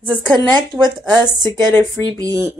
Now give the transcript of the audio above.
It says connect with us to get a freebie.